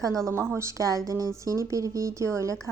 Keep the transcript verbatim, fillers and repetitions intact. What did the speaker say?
Kanalıma hoş geldiniz. Yeni bir video ile.